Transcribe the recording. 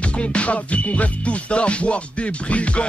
Qu'on craque vu qu'on rêve tous d'avoir des brigands.